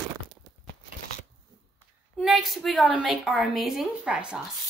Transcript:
Next, we gotta make our amazing fry sauce.